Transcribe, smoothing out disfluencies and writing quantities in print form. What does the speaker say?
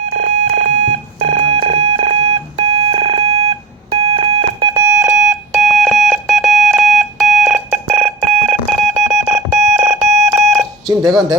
아, 이 소리. 지금 내가.